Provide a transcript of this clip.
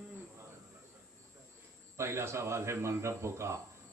पहला सवाल है मन रब्बुका।